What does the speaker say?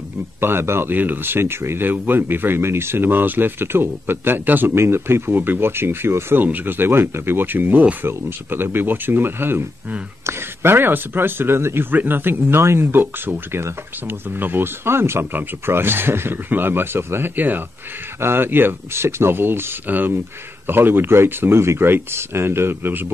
By about the end of the century, there won't be very many cinemas left at all. But that doesn't mean that people will be watching fewer films, because they won't. They'll be watching more films, but they'll be watching them at home. Mm. Barry, I was surprised to learn that you've written, I think, 9 books altogether, some of them novels. I'm sometimes surprised to remind myself of that, yeah. Yeah, 6 novels, the Hollywood Greats, the Movie Greats, and there was a book